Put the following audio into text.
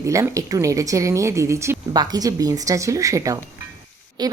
দিলাম। একটু নেড়ে চেড়ে নিয়ে দিয়ে দিচ্ছি বাকি যে বিনসটা ছিল সেটাও।